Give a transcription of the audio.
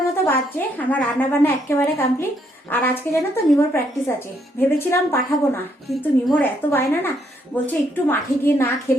মতো বাজছে, আমার রান্না বান্না একেবারে কমপ্লিট। আর আজকে জানো তো মিমোর প্র্যাকটিস আছে, ভেবেছিলাম পাঠাবো না, কিন্তু মিমোর এত বায়না না, বলছে একটু মাঠে গিয়ে না খেলে।